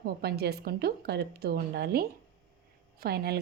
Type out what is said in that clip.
Open చేసుకుంటూ కలుపుతూ ఉండాలి. ఫైనల్.